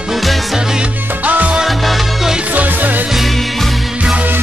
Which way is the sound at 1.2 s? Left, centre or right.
Right.